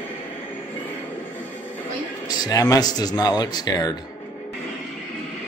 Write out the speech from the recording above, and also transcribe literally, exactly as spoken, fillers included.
Samus does not look scared.